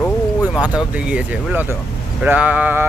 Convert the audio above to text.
ওই মাথা অব্দি গিয়েছে, বুঝলো তো, প্রায়।